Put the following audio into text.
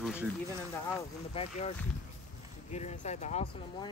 Even in the house, in the backyard, she get her inside the house in the morning.